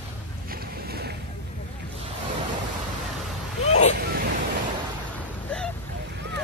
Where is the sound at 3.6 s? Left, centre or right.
Left.